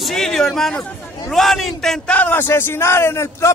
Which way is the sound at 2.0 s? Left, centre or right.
Centre.